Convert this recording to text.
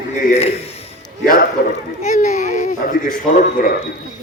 ইয়াদ করার দিন, তাদেরকে স্মরণ করার দিন।